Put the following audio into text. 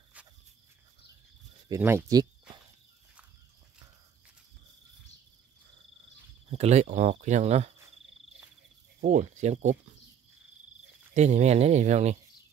เป็นไม้จิก มันก็เลยออกพี่น้องเนาะ โอ้ เสียงกบ เด้นี่แม่นเด้นี่พี่น้องนี่